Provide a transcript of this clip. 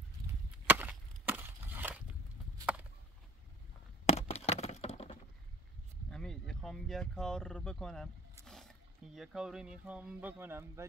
امید می‌خوام یه کار بکنم، یه کاری می‌خوام بکنم.